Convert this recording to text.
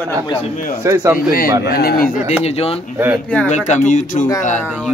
Say something, Amen. bana. My name is Daniel John. We welcome you to the